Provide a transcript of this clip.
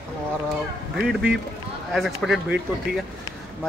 और भीड़ भी एज एक्सपेक्टेड भीड़ तो थी। मैं।